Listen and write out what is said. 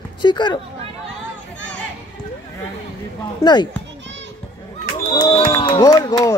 Sí, claro. Nai. Gol, gol.